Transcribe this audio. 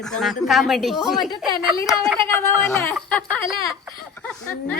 നക്കാൻ വേണ്ടി. മറ്റേ തെനലിരാമന്റെ കഥ പോലെ അല്ലേ?